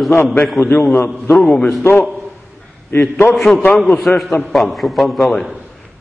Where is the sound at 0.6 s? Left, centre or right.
Left.